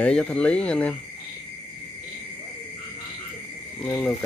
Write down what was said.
Giá thanh lý nha anh em. Anh em nào.